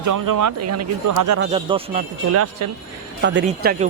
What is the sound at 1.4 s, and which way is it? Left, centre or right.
Speech, centre.